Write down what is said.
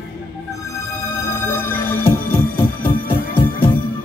(no speech)